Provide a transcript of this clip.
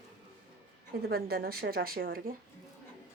ಇದು ಬಂದು ಧನುಷ ರಾಶಿಯವರಿಗೆ.